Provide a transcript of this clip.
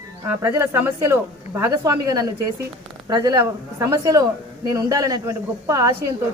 ప్రజల సమస్యలో భాగస్వామిగా నన్ను చేసి ప్రజల సమస్యలో నేను ఉండాలనేటువంటి గొప్ప ఆశయంతో.